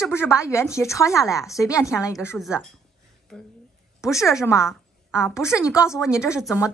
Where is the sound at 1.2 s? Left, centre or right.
Centre.